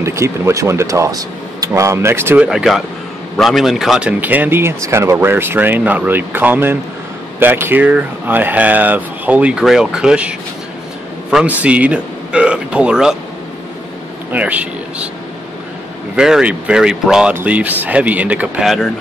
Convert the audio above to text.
To keep and which one to toss. Next to it, I got Romulan Cotton Candy. It's kind of a rare strain, not really common. Back here, I have Holy Grail Kush from seed. Let me pull her up. There she is. Very, very broad leaves, heavy indica pattern.